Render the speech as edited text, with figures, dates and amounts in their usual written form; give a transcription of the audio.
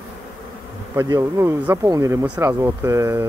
По делу, ну, заполнили мы сразу вот.